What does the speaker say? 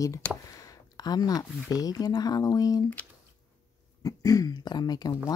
I'm not big into Halloween, but I'm making one.